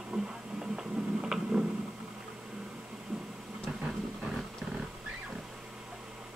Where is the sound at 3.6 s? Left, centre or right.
Centre.